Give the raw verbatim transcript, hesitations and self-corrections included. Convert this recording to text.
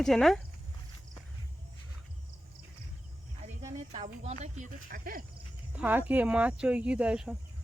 না? আর এখানে তাঁবু বাঁধা কি তো থাকে? থাকে, মাছ চৌকি দেয় সব।